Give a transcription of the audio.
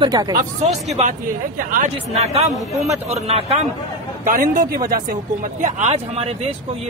पर क्या कहें? अफसोस की बात यह है कि आज इस नाकाम हुकूमत और नाकाम कारिंदों की वजह से हुकूमत के आज हमारे देश को ये।